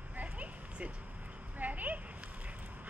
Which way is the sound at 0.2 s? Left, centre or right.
Right.